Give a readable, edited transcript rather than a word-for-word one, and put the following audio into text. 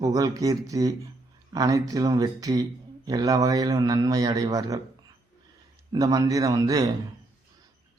புகழ், கீர்த்தி அனைத்திலும் வெற்றி, எல்லா வகையிலும் நன்மை அடைவார்கள். இந்த மந்திரம்.